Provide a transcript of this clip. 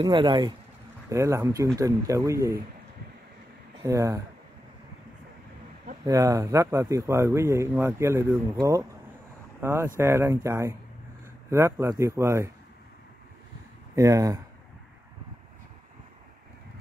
Đứng ở đây để làm chương trình cho quý vị. Yeah. Yeah, rất là tuyệt vời quý vị. Ngoài kia là đường phố đó, xe đang chạy, rất là tuyệt vời. Yeah.